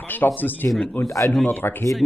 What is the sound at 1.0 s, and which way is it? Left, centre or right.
Speech, left.